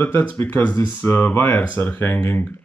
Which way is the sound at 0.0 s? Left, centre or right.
Left.